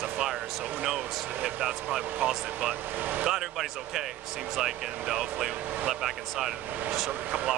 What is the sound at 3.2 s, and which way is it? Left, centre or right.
Speech, centre.